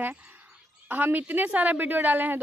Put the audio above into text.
हम इतने सारा वीडियो डाले हैं।